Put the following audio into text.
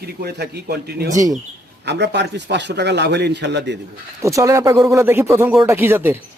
বিক্রি করে থাকি কন্টিনিউ। জি। আমরা পার পিস 500 টাকা লাভ হলে ইনশাল্লাহ দিয়ে দেবো। তো চলেন আপনার গরুগুলো দেখি। প্রথম গরুটা কি জাতের?